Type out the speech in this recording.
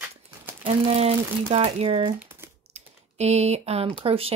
And then you got your a crochet.